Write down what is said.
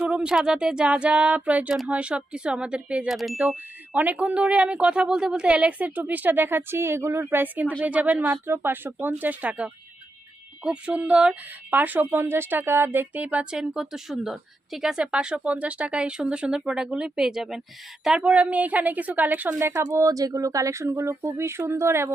Showroom সাজাতে যা যা প্রয়োজন হয় সব কিছু আমাদের পেয়ে যাবেন। তো অনেকক্ষণ ধরে আমি কথা বলতে বলতে অ্যালেক্সের টু পিসটা দেখাচ্ছি। এগুলোর প্রাইস কিন্তু পেয়ে যাবেন মাত্র 550 টাকা। খুব সুন্দর, 550 টাকা। দেখতেই পাচ্ছেন কত সুন্দর, ঠিক আছে? 550 টাকা এই সুন্দর সুন্দর প্রোডাক্টগুলি পেয়ে যাবেন। তারপর আমি এখানে কিছু কালেকশন দেখাবো, যেগুলো কালেকশনগুলো খুবই সুন্দর এবং